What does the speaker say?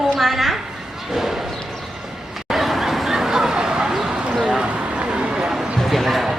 มานะ เสียงอะไร